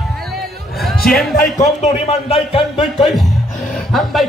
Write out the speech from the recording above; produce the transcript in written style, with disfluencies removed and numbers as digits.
Sienda y conduri mandai canto y anda.